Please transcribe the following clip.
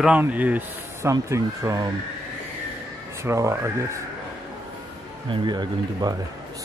Brown is something from Sarawak, I guess, and we are going to buy.